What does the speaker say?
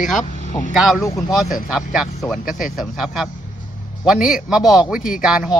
ดีครับ ผมก้าวลูกคุณพ่อเสริมทรัพย์จากสวนเกษตรเสริมทรัพย์ครับ วันนี้มาบอกวิธีการห่อ